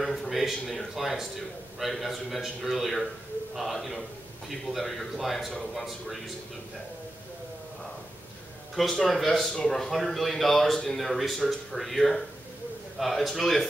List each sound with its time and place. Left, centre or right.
0.0 s a man's voice: centre
8.7 s a man's voice: centre